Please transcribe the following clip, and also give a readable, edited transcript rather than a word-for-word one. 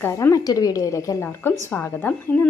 നമസ്കാരം, മറ്റൊരു വീഡിയോയിലേക്ക് എല്ലാവർക്കും സ്വാഗതം. ഇന്ന്